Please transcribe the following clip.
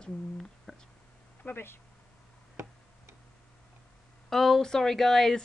Rubbish. Oh, sorry guys.